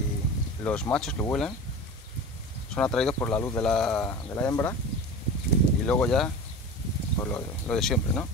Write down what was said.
Los machos que vuelan son atraídos por la luz de la hembra y luego ya, pues lo de siempre, ¿no?